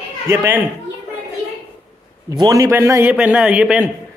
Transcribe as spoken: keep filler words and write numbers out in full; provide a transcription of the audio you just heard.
ये पेन वो नहीं पहनना, ये पहनना है, ये पेन।